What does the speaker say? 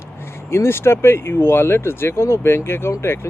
Instapay ই wallet যে কোনো bank অ্যাকাউন্টে এক।